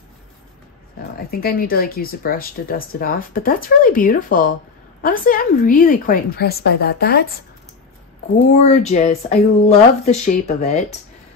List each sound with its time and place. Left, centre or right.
1.3 s speech: left
8.5 s speech: left